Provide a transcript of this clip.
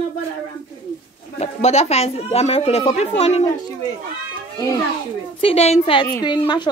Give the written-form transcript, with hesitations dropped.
But I find a miracle left up your phone, you know. See the inside screen mash up.